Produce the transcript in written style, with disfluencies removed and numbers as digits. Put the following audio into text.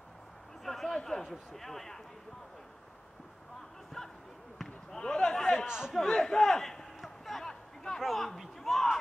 Уже все, поздно. Право убить.